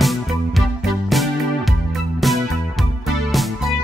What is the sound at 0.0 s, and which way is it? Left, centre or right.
Music, centre.